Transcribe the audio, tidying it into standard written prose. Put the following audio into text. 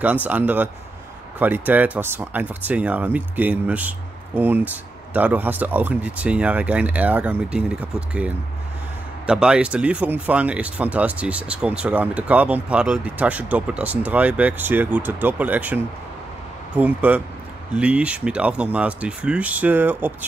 Ganz andere Qualität, was einfach 10 Jahre mitgehen muss. Und dadurch hast du auch in die 10 Jahre keinen Ärger mit Dingen, die kaputt gehen. Dabei ist der Lieferumfang ist fantastisch. Es kommt sogar mit der Carbon Paddle, die Tasche doppelt als ein Dreibag, sehr gute Doppel-Action-Pumpe, Leash mit auch nochmals die Flüsse-Option.